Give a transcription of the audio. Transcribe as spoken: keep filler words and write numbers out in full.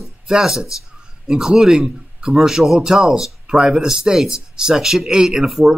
facets, including commercial hotels, private estates, Section eight, and affordable.